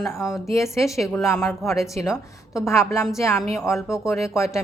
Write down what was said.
দিয়েছে সেগুলো আমার ঘরে ছিল। তো ভাবলাম যে আমি অল্প করে কয়টা।